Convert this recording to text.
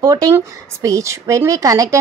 Reporting speech, when we connect.